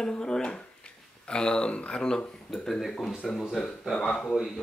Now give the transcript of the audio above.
La mejor hora. I don't know. Depende cómo estemos del trabajo y yo.